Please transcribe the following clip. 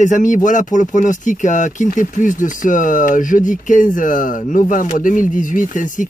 Les amis, voilà pour le pronostic Quinté Plus de ce jeudi 15 novembre 2018 ainsi